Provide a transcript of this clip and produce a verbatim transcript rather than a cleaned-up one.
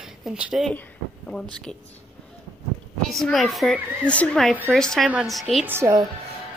And today I'm on skates. This is my first. This is my first time on skates, so.